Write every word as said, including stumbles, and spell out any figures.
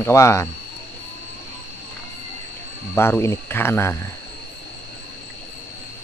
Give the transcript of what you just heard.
Kawan. Baru ini kana.